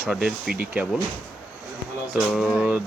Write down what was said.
শর্টের PD cable. তো।